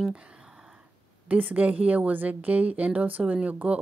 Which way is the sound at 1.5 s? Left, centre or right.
Right.